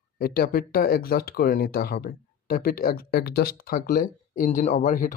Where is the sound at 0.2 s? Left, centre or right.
Left.